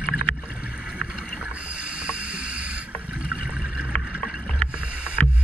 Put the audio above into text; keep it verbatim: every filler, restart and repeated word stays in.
(no speech)